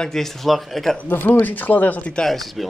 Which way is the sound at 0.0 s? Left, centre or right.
Centre.